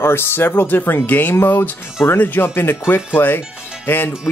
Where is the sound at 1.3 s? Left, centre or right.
Left.